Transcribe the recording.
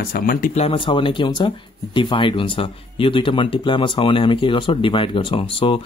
छ, मल्टिप्लाईमा छ भने के हुन्छ? डिभाइड हुन्छ। यो दुईटा मल्टिप्लाईमा छ भने हामी के गर्छौँ? डिभाइड गर्छौँ। सो।